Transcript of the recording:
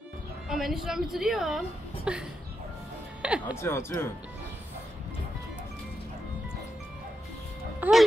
Ama eniştem bitiriyor. Acı acı. Ay.